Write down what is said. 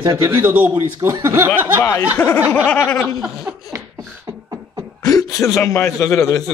Senti, il dito te lo pulisco. Vai, vai. Se sa mai stasera dovesse.